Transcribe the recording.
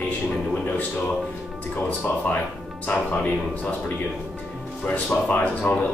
In the Windows Store to go on Spotify, SoundCloud even, so that's pretty good. Whereas Spotify is its own little